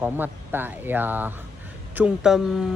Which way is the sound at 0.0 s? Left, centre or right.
Centre.